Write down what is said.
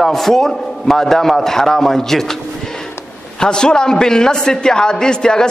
Fuun maadaama ati haraamaan jirtu. Rasuulaan binnassitti hadiisti.